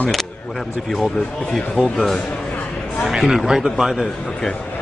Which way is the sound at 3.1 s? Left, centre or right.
Centre.